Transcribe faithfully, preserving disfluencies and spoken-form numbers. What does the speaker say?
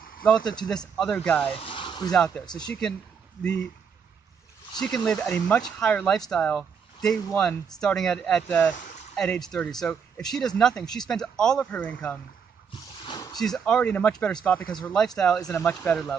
relative to this other guy who's out there. So she can the she can live at a much higher lifestyle day one, starting at at uh, at age thirty. So if she does nothing, she spends all of her income, she's already in a much better spot because her lifestyle is in a much better level.